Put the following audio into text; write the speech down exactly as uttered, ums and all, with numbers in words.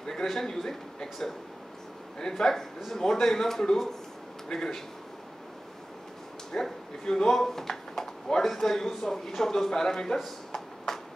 Regression using Excel. And in fact, this is more than enough to do regression. Clear? If you know what is the use of each of those parameters,